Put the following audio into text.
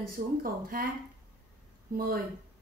Xuống cầu thang. 10.